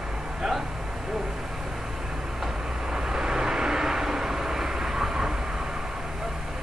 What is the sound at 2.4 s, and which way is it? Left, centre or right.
Vehicle, right.